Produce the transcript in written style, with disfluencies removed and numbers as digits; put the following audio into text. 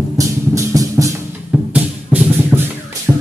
(no speech)